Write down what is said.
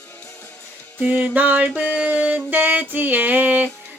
드넓은 대지에.